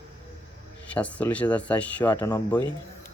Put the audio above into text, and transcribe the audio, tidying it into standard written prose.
47,498।